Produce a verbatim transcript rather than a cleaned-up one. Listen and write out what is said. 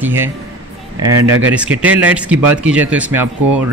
है। एंड अगर इसके टेल लाइट्स की बात की जाए तो इसमें आपको।